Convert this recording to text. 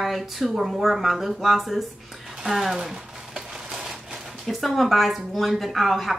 Two or more of my lip glosses. If someone buys one, then I'll have